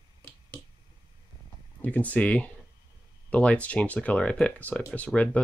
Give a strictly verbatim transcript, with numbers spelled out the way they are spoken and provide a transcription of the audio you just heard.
You can see the lights change the color I pick. So I press the red button.